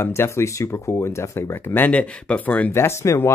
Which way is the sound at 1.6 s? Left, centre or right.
Left.